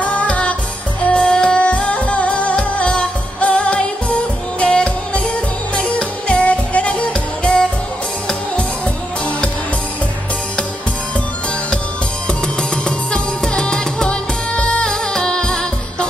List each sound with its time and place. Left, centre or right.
0.0 s music: left
1.3 s music: centre
1.6 s music: left
12.8 s music: centre
14.9 s music: centre